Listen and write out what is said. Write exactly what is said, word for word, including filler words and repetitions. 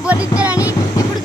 బొర్రిద్దరని ఇప్పుడు.